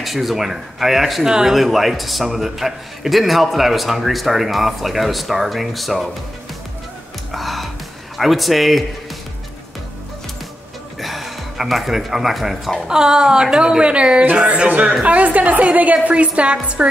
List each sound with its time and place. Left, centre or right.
0.0 s a man's voice: centre
7.3 s music: centre
8.2 s a man's voice: centre
11.0 s a woman's voice: centre; by 16.9 s right